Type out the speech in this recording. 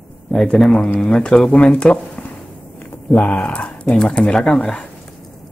Ahí tenemos en nuestro documento la imagen de la cámara.